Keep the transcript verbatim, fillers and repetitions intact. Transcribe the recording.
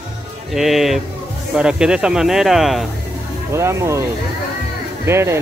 Eh, para que de esa manera podamos ver el